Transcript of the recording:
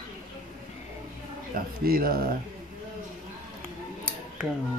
A fila.